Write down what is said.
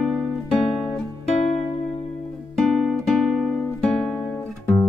(no speech)